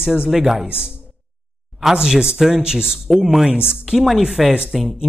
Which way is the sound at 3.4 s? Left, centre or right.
Right.